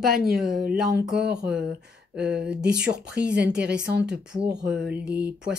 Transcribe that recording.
Là encore des surprises intéressantes pour les poissons.